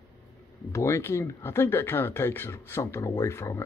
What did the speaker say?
Blinking. I think that kind of takes something away from it.